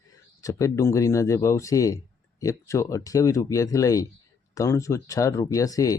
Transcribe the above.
સફેદ ડુંગળીના જે ભાવ છે 128 રૂપિયાથી લઈ 304 રૂપિયા છે.